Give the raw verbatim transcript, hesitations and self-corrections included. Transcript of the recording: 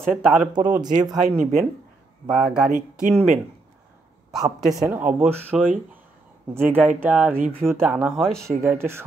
তারপরেও যে ভাই নেবেন বা গাড়ি কিনবেন ভাবতেছেন, অবশ্যই যে গাড়িটা রিভিউতে আনা হয় সেই গাড়িটা।